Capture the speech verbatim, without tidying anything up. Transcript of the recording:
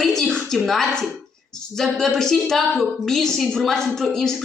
Їх в кімнаті, запишіть так більше інформації про інших.